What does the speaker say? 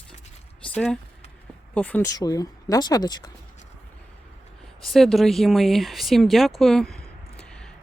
Все по феншую. Да, Шадочка? Все, дорогі мої, всім дякую.